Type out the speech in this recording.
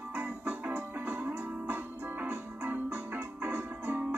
(no speech)